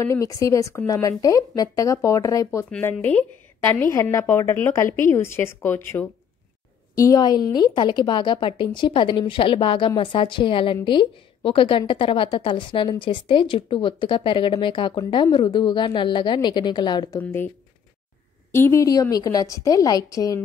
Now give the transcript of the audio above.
Mixie వేసుకున్నామంటే మెత్తగా powder అయిపోతుందండి. దాన్ని హెన్నా పౌడర్లో కలిపి యూజ్ చేసుకోవచ్చు. ఈ ఆయిల్ని తలకి బాగా పట్టించి 10 నిమిషాలు బాగా మసాజ్ చేయాలండి. ఒక గంట తర్వాత తలస్నానం చేస్తే జుట్టు ఒత్తుగా పెరగడమే కాకుండా మృదువుగా, నల్లగా నిగనిగలాడుతుంది. ఈ వీడియో మీకు నచ్చితే లైక్ చేయండి.